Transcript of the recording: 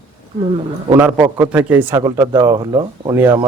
ওনার পক্ষ থেকে এই ছাগলটা দেওয়া হলো। উনি আমার।